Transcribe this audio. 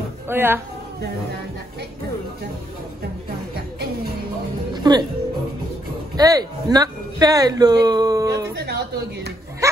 Oh yeah. Hey, na fellow.